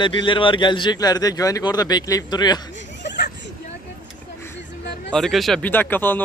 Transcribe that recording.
Birileri var, gelecekler de güvenlik orada bekleyip duruyor. Ya kardeşim, sen bize izin vermezsen. Arkadaşlar, bir dakika falan.